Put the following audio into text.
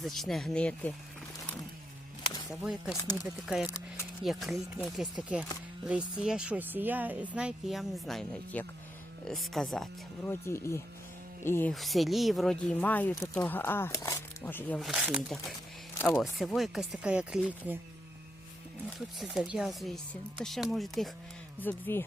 Зачне гнити. Або якась ніби така, як літня, якесь таке листя. Я щось, я, знаєте, я не знаю навіть, як сказати. Вроді і в селі, вроді і маю то того, а може, я вже всі так. А ось, село якась така, як літня. Ну, тут все зав'язується. Ну, то ще, може, тих зо дві.